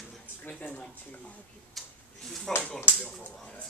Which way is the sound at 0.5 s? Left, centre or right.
Left.